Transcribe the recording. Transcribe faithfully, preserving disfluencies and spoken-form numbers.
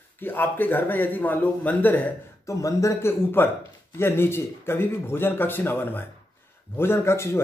कि आपके घर में यदि मान लो मंदिर है तो मंदिर के ऊपर या नीचे कभी भी भोजन कक्ष न बनवाएं। भोजन कक्ष जो।